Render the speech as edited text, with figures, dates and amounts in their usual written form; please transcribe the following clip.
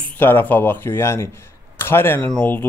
Üst tarafa bakıyor. Yani karenin olduğu.